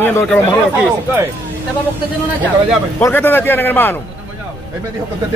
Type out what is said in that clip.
Que lo amarró aquí. ¿Por qué te detienen, hermano? Él me dijo que usted.